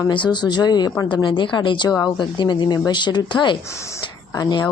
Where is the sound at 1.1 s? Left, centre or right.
Left.